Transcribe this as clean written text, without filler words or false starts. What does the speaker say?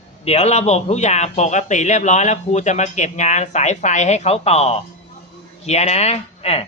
เดี๋ยวระบบทุกอย่างปกติเรียบร้อยแล้วครูจะมาเก็บงานสายไฟให้เขาต่อ เคลียร์นะอ่ะ